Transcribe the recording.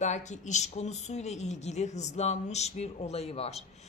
Belki iş konusuyla ilgili hızlanmış bir olayı var.